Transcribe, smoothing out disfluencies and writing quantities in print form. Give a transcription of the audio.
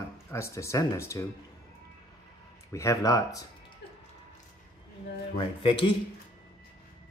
Us to send this to. We have lots. Right, Vicky?